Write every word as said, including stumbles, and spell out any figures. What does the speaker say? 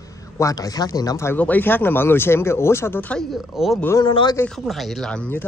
Qua trại khác thì nó phải góp ý khác nên mọi người xem cái ủa sao tôi thấy ủa bữa nó nói cái khúc này làm như thế.